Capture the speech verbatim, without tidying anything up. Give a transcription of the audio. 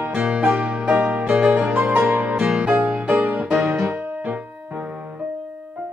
(no speech)